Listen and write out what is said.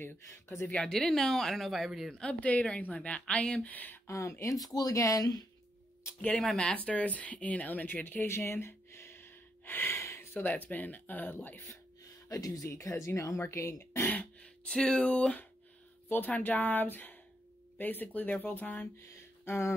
Because if y'all didn't know, I don't know if I ever did an update or anything like that. I am in school again, getting my master's in elementary education. So that's been a life, a doozy, because, you know, I'm working two full-time jobs. Basically, they're full-time.